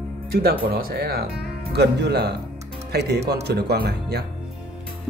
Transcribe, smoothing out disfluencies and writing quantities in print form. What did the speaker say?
Chức năng của nó sẽ là gần như là thay thế con chuẩn được quang này nhá.